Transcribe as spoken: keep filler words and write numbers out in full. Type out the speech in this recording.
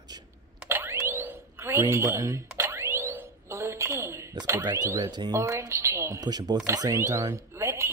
Green Green team. Button. Blue team. Let's go back to red team. Orange team. I'm pushing both at the same time. Red team.